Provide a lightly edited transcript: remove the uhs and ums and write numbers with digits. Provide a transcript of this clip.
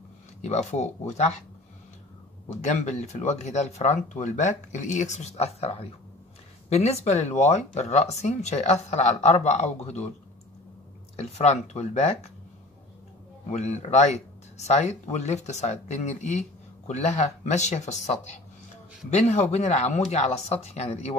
يبقى فوق وتحت والجنب اللي في الوجه ده ال front وال back، ال EX مش هتأثر عليهم. بالنسبة لل Y الرأسي مش هيأثر على الأربع أوجه دول، ال front وال back وال right side وال left side، لأن ال E كلها ماشية في السطح، بينها وبين العمودي على السطح، يعني ال E.